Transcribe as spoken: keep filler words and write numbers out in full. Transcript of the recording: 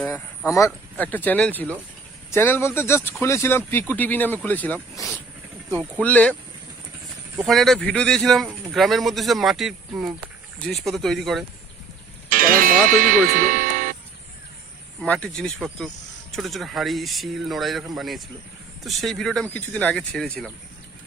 আমার একটা চ্যানেল ছিল, চ্যানেল বলতে জাস্ট খুলেছিলাম, পিকু টিভি নামে খুলেছিলাম। তো খুললে ওখানে একটা ভিডিও দিয়েছিলাম, গ্রামের মধ্যে সব মাটির উম, জিনিসপত্র তৈরি করে। তো আমার মা তৈরি করেছিল মাটির জিনিসপত্র, ছোট ছোট হাঁড়ি, শিল, নোড়া এরকম বানিয়েছিল। তো সেই ভিডিওটা আমি কিছুদিন আগে ছেড়েছিলাম।